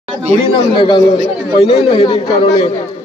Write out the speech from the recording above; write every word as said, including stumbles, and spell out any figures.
Purinam legang অন্যান্য হেৰিৰ কাৰণে।